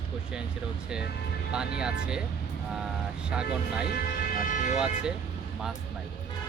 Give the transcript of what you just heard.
Question, সেটা হচ্ছে পানি আছে সাগর নাই, ঢেউ আছে মাছ নাই।